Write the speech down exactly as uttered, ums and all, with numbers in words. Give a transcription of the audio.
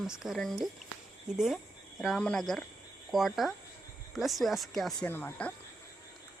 నమస్కారం అండి. ఇదే రామనగర్ కోట ప్లస్ వ్యాసకాశి అనమాట.